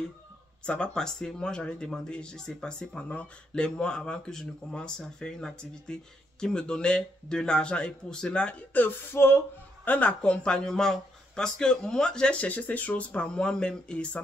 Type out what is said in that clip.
Ça va passer. Moi, j'avais demandé et c'est passé pendant les mois avant que je ne commence à faire une activité qui me donnait de l'argent. Et pour cela, il te faut un accompagnement. Parce que moi, j'ai cherché ces choses par moi-même et ça